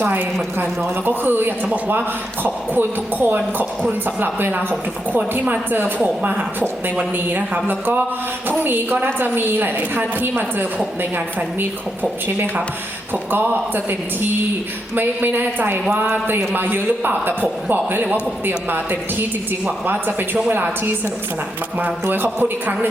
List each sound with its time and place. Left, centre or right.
0.0 s a man's voice: right
13.3 s a man's voice: right
21.8 s a man's voice: right